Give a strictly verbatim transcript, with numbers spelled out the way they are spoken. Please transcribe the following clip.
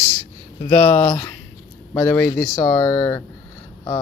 The, by the way, these are